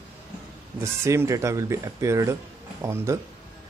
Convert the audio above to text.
The same data will be appeared on the